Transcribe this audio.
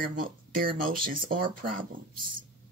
their emotions or problems.